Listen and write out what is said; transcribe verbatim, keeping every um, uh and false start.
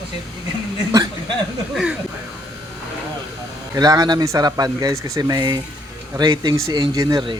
Safety ganun din ang paghalo. Kailangan namin sarapan guys kasi may rating si engineer eh.